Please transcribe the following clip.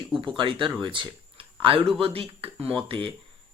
উপকারিতা রয়েছে। আয়ুর্বেদিক মতে।